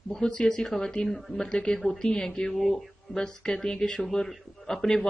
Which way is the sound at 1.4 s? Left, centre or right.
Left.